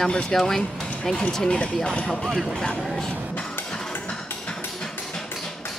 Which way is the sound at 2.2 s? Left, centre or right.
Centre.